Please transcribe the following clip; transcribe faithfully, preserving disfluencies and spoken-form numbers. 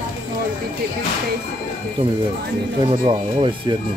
Ovo biti big tasty. To mi je veliko, to ima dva, ovaj s jednim.